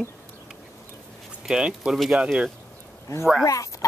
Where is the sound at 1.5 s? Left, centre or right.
Centre.